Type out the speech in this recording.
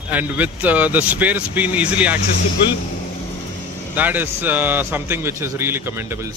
And with the spares being easily accessible, that is something which is really commendable.